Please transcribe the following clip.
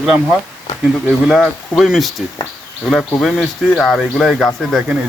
গ্রাম হয়, কিন্তু এগুলা খুবই মিষ্টি, এগুলা খুবই মিষ্টি। আর এগুলা এই গাছে দেখেন।